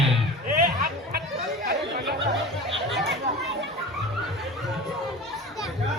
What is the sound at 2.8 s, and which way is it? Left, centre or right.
Chatter, centre.